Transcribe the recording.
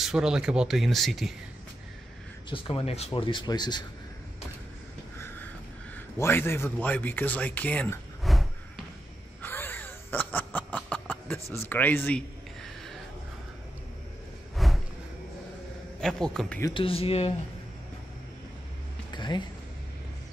Is what I like about the inner city. Just come and explore these places. Why, David? Why? Because I can. This is crazy. Apple computers here. Okay.